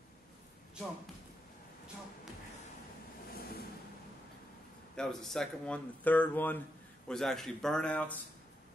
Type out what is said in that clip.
Jump, jump. That was the second one. The third one was actually burnouts.